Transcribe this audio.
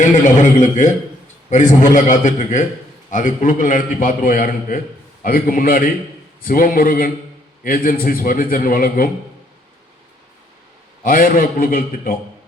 2 நபர்களுக்கு பரிசு பொருளாக காத்துட்டு இருக்கு. அது குழுக்கள் நடத்தி பார்த்துருவோம் யாருன்ட்டு. அதுக்கு முன்னாடி சிவமுருகன் ஏஜென்சிஸ் பர்னிச்சர் வழங்கும் 1000 ரூபாய் குழுக்கள் திட்டம்.